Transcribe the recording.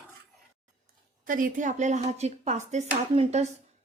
तर इथे आपल्याला हा चीक 5 ते 7 मिनटं.